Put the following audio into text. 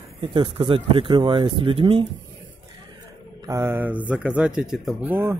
И, так сказать, прикрываясь людьми, заказать эти табло.